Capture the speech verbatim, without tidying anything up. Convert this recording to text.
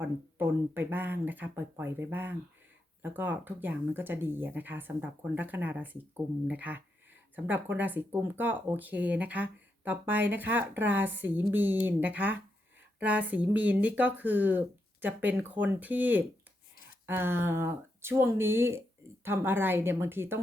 ผ่อนปลนไปบ้างนะคะ ปล่อยๆไปบ้าง แล้วก็ทุกอย่างมันก็จะดีนะคะสำหรับคนลัคนาราศีกุมนะคะ สำหรับคนราศีกุมก็โอเคนะคะ ต่อไปนะคะ ราศีมีนนะคะ ราศีมีนนี่ก็คือจะเป็นคนที่ ช่วงนี้ทำอะไรเนี่ยบางทีต้อง